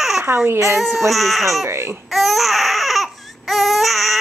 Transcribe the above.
How he is when he's hungry.